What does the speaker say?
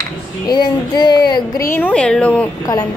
இது வந்து க்ரீனும் எல்லோவும் கலந்து.